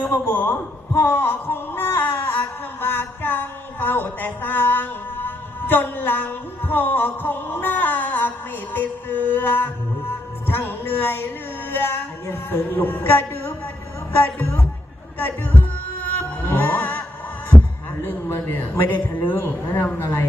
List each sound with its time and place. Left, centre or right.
0.0 s speech: left
8.7 s music: left
10.7 s speech: left
11.7 s music: left
16.0 s music: left
18.8 s music: left
20.0 s a woman's voice: left